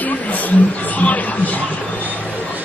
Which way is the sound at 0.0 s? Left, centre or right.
Left.